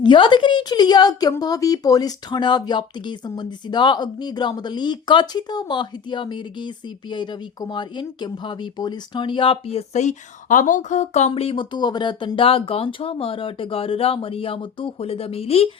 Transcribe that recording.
ಯಾದಗಿರಿ ಜಿಲ್ಲೆಯ ಕೆಂಭಾವಿ ಪೊಲೀಸ್ ಠಾಣಾ ವ್ಯಾಪ್ತಿಗೆ ಸಂಬಂಧಿಸಿದ ಅಗ್ನಿ ಗ್ರಾಮದಲ್ಲಿ ಖಚಿತ ಮಾಹಿತಿಯ ಮೇರೆಗೆ CPI Ravikumar N, Kembhavi police ಠಾಣೆಯ ಪಿಎಸ್ಐ ಅಮೋಘ ಕಾಂಬ್ಳಿ ಮತ್ತು ಅವರ ತಂಡ ಗಾಂಜಾ ಮಾರಾಟಗಾರರ ಮನೆಯ ಮತ್ತು ಹೊಲದ ಮೇಲೆ.